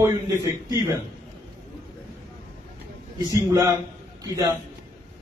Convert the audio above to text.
Apoio indefectível e singular ki da.